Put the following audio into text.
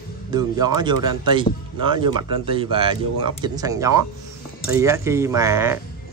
Đường gió vô ranti, nó vô mạch ranti và vô con ốc chỉnh xăng gió. Thì khi mà